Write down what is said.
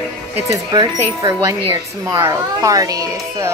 It's his birthday for 1 year tomorrow. Party, so.